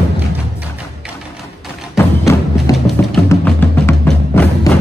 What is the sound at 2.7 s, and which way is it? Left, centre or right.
Music, centre.